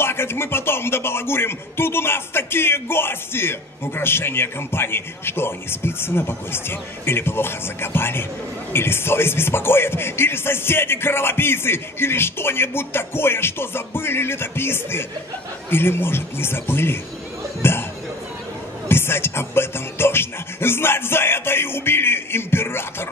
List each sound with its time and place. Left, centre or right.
0.0 s speech: left
18.9 s speech: left